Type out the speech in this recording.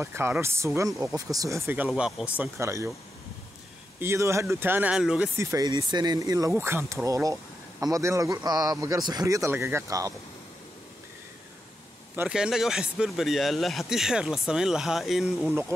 Kaadhar sugan oo qofka suxufiga lagu aqoonsan karayo, iyadoo hadhow taana aan looga sii faa'iidaysanayn in lagu kantaroolo ama in lagu magarasa xorriyadda lagaga qaado. Marka innaga waxa isberber yaalla, haddii xeer la samayn lahaa in uu noqon.